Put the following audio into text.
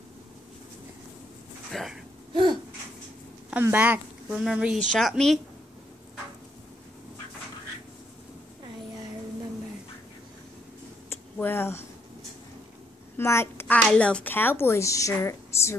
I'm back. Remember you shot me? I remember. Well, my I Love Cowboys shirt.